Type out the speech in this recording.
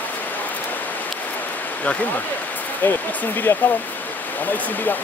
Yakayım mı? Evet, ikisini bir yakalım. Ama ikisini bir.